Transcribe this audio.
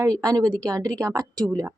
അനുവദിക്കാണ്ടിരിക്കാൻ പറ്റൂല.